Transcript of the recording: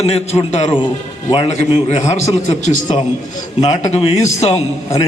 నేర్చుకుంటారో వాళ్ళకి మేము రిహార్సల్ ఖర్చు ఇస్తాం, నాటకం వేయిస్తాం అనే.